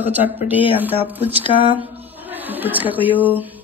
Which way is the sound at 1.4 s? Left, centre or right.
Centre.